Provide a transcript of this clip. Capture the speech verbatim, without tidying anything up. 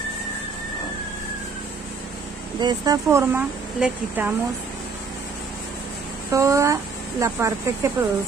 De esta forma le quitamos toda la parte que produce.